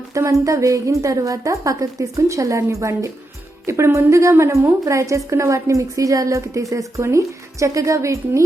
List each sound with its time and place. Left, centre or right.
0.3 s a woman's voice: right